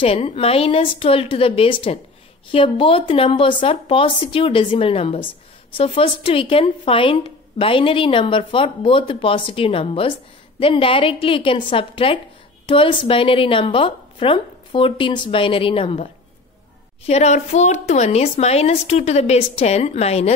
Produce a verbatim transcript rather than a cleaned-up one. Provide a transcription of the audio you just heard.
ten minus twelve to the base ten. Here both numbers are positive decimal numbers. So first we can find binary number for both positive numbers. Then directly you can subtract twelve's binary number from fourteen's binary number. Here our fourth one is minus two to the base ten minus